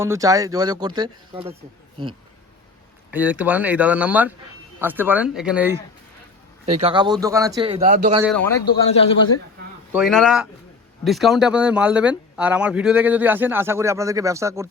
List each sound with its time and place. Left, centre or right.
0.0 s speech: centre
3.1 s speech: centre
6.8 s speech: centre
7.8 s speech: right
8.6 s a man's voice: centre
9.9 s speech: centre